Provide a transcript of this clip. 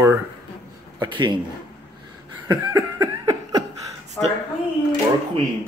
Or a king. Or a queen. Or a queen.